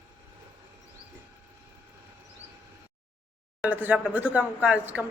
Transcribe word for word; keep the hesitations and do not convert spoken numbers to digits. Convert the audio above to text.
ચાલો તો જો આપણે બધું કામકાજ.